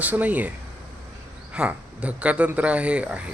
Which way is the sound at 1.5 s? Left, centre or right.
Centre.